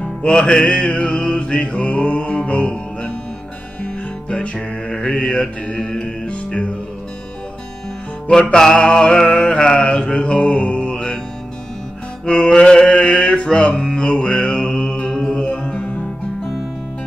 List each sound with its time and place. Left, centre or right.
0.0 s music: left
4.3 s music: left
8.5 s mantra: centre
12.3 s mantra: left
15.4 s music: left